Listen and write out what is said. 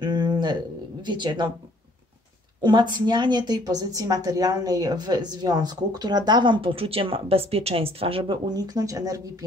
Wiecie, no, umacnianie tej pozycji materialnej w związku, która da Wam poczucie bezpieczeństwa, żeby uniknąć energii.